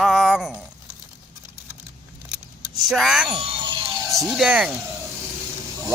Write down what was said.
าง ช้าง สีแดง